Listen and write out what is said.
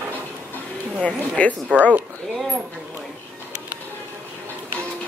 Yeah, it's broke. Everywhere.